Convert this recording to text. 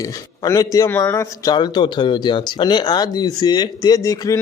અને તે માણસ ચાલતો થયો ત્યાંથી. અને આ દિવસે તે દીકરીને.